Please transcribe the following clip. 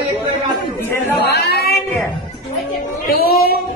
1, 2.